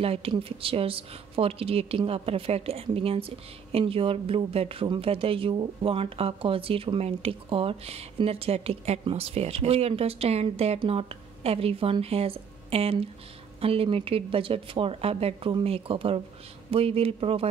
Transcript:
Lighting fixtures for creating a perfect ambience in your blue bedroom, whether you want a cozy, romantic or energetic atmosphere. We understand that not everyone has an unlimited budget for a bedroom makeover. We will provide